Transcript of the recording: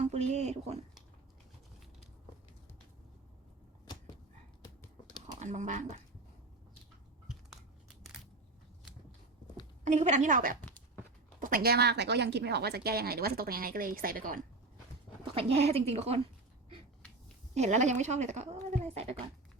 ปุริเย่ทุกคน ขออันบางๆก่อน อันนี้ก็เป็นอันที่เราแบบ ตกแต่งแย่มาก แต่ก็ยังคิดไม่ออกว่าจะแก้ยังไง หรือว่าจะตกแต่งยังไงก็เลยใส่ไปก่อน ตกแต่งแย่จริงๆทุกคน เห็นแล้วเรายังไม่ชอบเลยแต่ก็ไม่เป็นไรใส่ไปก่อน